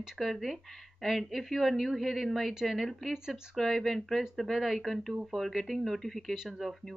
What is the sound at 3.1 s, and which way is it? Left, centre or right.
Speech, centre.